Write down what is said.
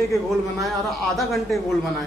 के घोल बनाएं और आधा घंटे घोल बनाएं।